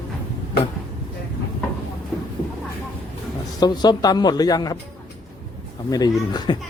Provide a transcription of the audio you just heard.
ส้มตำหมดหรือยังครับ ไม่ได้ยิน